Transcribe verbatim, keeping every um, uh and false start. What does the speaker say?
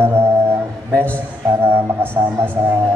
Uh, best para makasama sa.